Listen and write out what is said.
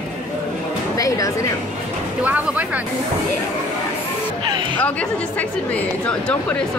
I bet he does, innit? Do I have a boyfriend? Yes. Oh, I guess it just texted me. Don't put this.